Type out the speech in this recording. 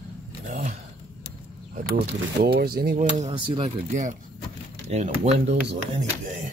You know, I do it to the doors. Anywhere I see like a gap in the windows or anything.